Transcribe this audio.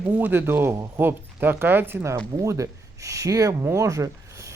Буде довго, хлопці, така ціна буде ще може.